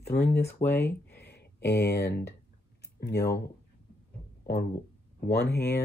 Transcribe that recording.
Feeling this way. And, you know, on one hand,